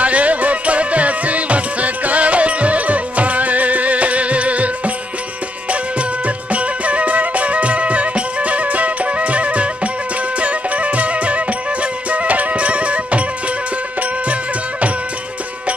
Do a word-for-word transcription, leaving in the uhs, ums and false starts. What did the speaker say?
आए वो परदेसी वस कर।